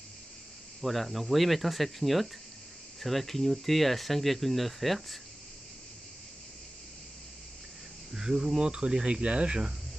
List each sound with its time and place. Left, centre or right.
0.7 s speech: centre
8.1 s speech: centre